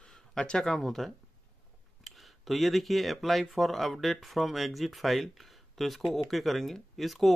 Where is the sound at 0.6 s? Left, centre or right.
Centre.